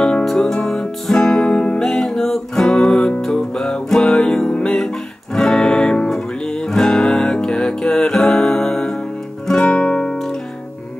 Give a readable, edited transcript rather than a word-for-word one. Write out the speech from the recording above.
一つ目の言葉は夢、眠り中から。